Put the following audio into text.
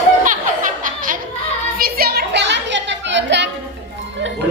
পিছে আমার ফেলা দিয়ে না মেয়েটা।